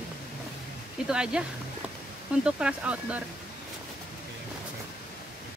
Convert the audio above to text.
Itu aja untuk kelas outdoor.